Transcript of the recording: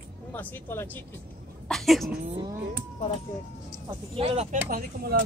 Un masito a la chiqui. Para que quiebre las pepas, así como la.